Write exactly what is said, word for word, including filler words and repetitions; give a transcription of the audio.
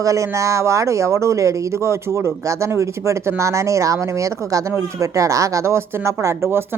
వాడు ఎవడూ లేడు. ఇదిగో చూడు, గదను విడిచిపెడుతున్నానని రాముని మీదకు గదను విడిచిపెట్టాడు. ఆ గద వస్తున్నప్పుడు అడ్డు వస్తున్న.